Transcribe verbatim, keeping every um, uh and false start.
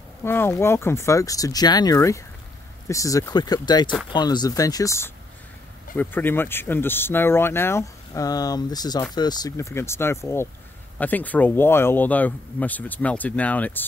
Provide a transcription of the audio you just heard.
Well, welcome folks to January. This is a quick update at Pinelands Adventures. We're pretty much under snow right now. Um, this is our first significant snowfall, I think, for a while, although most of it's melted now and it's